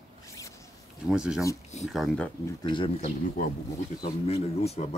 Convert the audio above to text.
Ndi muenzeja mikanda, ndi tuenzeja mikanda mikuabu bua kuteka mena yonso ya.